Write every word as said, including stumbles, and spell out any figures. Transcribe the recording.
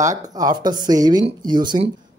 After saving using.